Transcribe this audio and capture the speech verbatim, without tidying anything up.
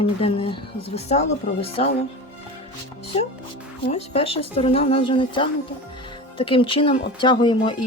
Ніде не звисало, провисало. Все, ось перша сторона у нас вже натягнута. Таким чином обтягуємо і.